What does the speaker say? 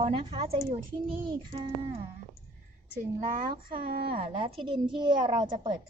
นะคะจะอยู่ที่นี่ค่ะ ถึงแล้วค่ะ และที่ดินที่เราจะเปิด